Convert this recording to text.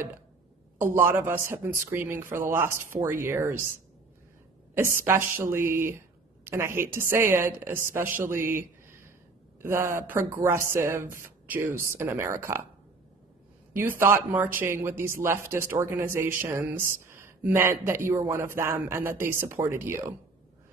A lot of us have been screaming for the last 4 years, especially, and I hate to say it, especially the progressive Jews in America. You thought marching with these leftist organizations meant that you were one of them and that they supported you.